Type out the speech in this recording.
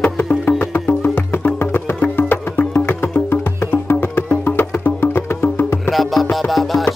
Rabababa.